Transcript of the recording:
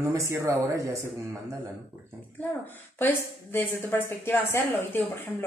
No me cierro ahora ya hacer un mandala, ¿no? Por ejemplo. Claro, puedes desde tu perspectiva hacerlo. Y te digo, por ejemplo,